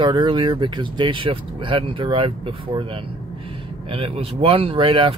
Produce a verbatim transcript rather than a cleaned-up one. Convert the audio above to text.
Start earlier because day shift hadn't arrived before then. And it was one right after.